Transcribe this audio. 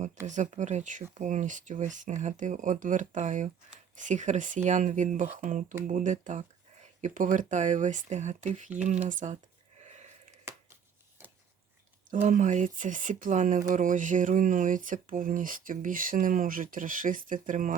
Заперечую повністю весь негатив, одвертаю всіх росіян від Бахмуту. Буде так. І повертаю весь негатив їм назад. Ламаються всі плани ворожі, руйнуються повністю. Більше не можуть рашисти тримати.